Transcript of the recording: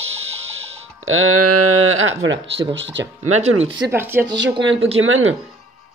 Ah, voilà, c'est bon, je te tiens. Matelote, c'est parti. Attention, combien de Pokémon?